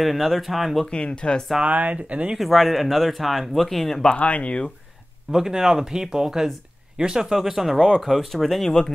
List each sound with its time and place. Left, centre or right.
0.0 s speech: centre
0.8 s speech: centre
1.6 s speech: right
2.3 s speech: centre
4.2 s speech: left
5.3 s speech: centre